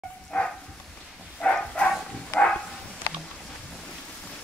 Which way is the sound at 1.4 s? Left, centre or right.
Centre.